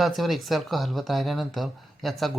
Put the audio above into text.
आचेवर एकसारखं हलवत राहिल्यानंतर याचा.